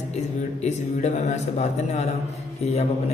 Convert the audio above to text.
इस वीडियो में मैं आपसे बात करने वाला हूँ कि आप अपने।